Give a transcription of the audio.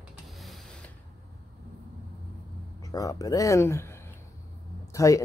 Drop it in. Tighten.